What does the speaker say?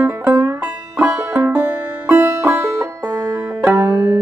(no speech)